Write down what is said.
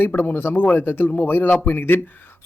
புகைப்படம் ஒன்று சமூக வலைத்தளத்தில் ரொம்ப வைரலாக போயிருக்குது.